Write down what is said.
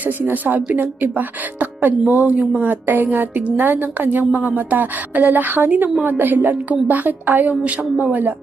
Sa sinasabi ng iba. Takpan mo ang iyong mga tenga, tignan ang kanyang mga mata, alalahanin ang mga dahilan kung bakit ayaw mo siyang mawala.